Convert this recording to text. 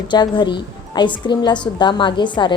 घरच्या घरी आईस्क्रीमला सुद्धा मागे सारं.